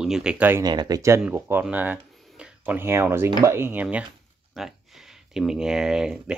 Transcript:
Như cái cây này là cái chân của con heo nó dính bẫy anh em nhé. Đấy. Thì mình để.